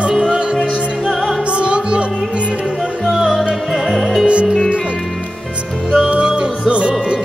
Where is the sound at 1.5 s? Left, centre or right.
Right.